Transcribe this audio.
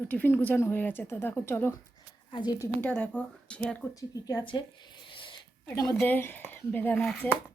Tiffin গুছানো হয়ে গেছে। তো দেখো চলো আজ এই টিফিনটা দেখো শেয়ার করছি কী কী আছে। এটার মধ্যে বেদানা আছে।